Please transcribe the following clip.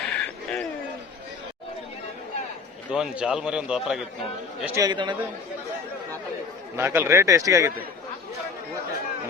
ಇದು ಒಂದು ಜಾಲ್ ಮರಿ ಒಂದು ವ್ಯಾಪಾರ ಆಗಿತ್ತು ನೋಡ್ರಿ. ಎಷ್ಟಿಗೆ ಆಗಿತ್ತು ಅಣ್ಣ ಇದು? ನಾಲ್ಕಲ್ಲಿ. ರೇಟ್ ಎಷ್ಟಿಗೆ ಆಗಿತ್ತು?